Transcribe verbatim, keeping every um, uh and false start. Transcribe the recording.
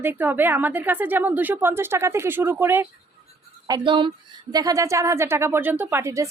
দেখতে হবে। আমাদের কাছে যেমন দুশো পঞ্চাশ টাকা থেকে শুরু করে একদম দেখা যায় চার হাজার টাকা পর্যন্ত পার্টি ড্রেস।